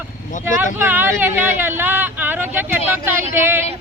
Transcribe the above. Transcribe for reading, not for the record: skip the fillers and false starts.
ಯಾರಿಗೂ ಆ ಏರಿಯಾ ಎಲ್ಲ ಆರೋಗ್ಯ ಕೆಟ್ಟೋಗ್ತಾ ಇದೆ.